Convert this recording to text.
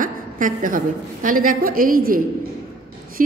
থাকতে হবে। তাহলে দেখো এই যে।